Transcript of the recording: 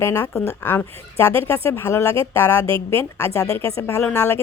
না, কিন্তু যাদের কাছে ভালো লাগে তারা দেখবেন, আর যাদের কাছে ভালো না লাগে।